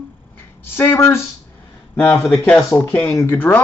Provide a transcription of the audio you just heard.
Sabres. Now for the Kessel, Kane, Gaudreau.